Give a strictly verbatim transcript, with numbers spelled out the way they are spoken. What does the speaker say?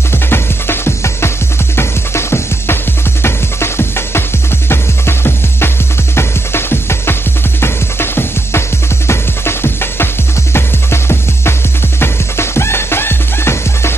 (no speech)